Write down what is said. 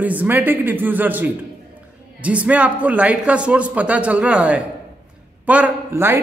Prismatic diffuser sheet, जिसमें आपको light का सोर्स पता चल रहा है पर लाइट